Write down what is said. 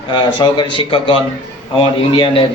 সহকারী শিক্ষকগণ, আমার ইউনিয়নের।